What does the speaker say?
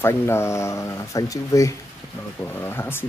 Phanh là phanh chữ V của hãng.